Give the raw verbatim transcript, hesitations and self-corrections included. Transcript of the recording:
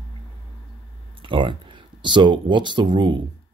All right. So what's the rule?